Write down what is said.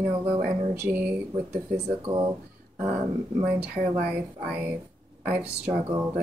Low energy with the physical. My entire life I've struggled.